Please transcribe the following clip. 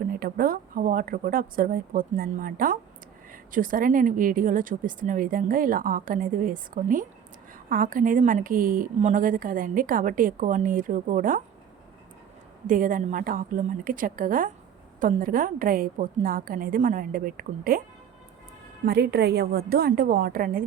పెట్టుకునేటప్పుడు ఆ వాటర్ కూడా అబ్జర్వ్ అయిపోతుంది అనమాట. చూసారా, నేను వీడియోలో చూపిస్తున్న విధంగా ఇలా ఆకు అనేది వేసుకొని, ఆకు అనేది మనకి మునగదు కదండి, కాబట్టి ఎక్కువ నీరు కూడా దిగదనమాట. ఆకులు మనకి చక్కగా తొందరగా డ్రై అయిపోతుంది ఆకు అనేది మనం ఎండబెట్టుకుంటే. మరీ డ్రై అవ్వద్దు, అంటే వాటర్ అనేది.